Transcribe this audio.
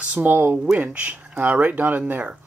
small winch right down in there.